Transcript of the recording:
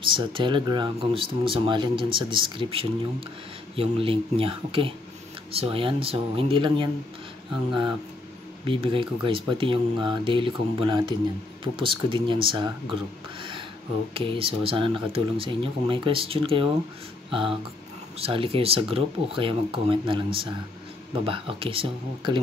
Sa Telegram. Kung gusto mong sumali, dyan sa description yung link niya. Okay. So ayan, so hindi lang yan ang bibigay ko guys, pati yung daily combo natin yan. Pupost ko din yan sa group. Okay, so sana nakatulong sa inyo. Kung may question kayo, sali kayo sa group o kaya mag-comment na lang sa baba. Okay, so huwag kalimutan.